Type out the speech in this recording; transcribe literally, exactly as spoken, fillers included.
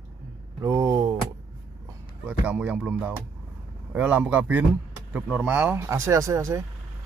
Loh, buat kamu yang belum tahu. Ayo, lampu kabin hidup normal, A C A C A C.